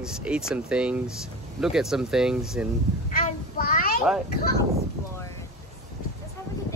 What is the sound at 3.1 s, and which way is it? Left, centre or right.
Child singing, left.